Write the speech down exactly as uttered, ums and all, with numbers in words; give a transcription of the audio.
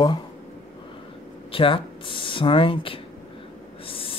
quatre, cinq,